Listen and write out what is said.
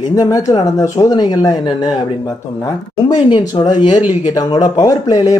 இந்த மேட்ச்ல நடந்த சோதனைகள்லாம் என்னென்ன அப்படின்னு பார்த்தோம்னா, மும்பை இந்தியன்ஸோட ஏர்லி விக்கெட் அவங்களோட பவர் பிளேலேயே.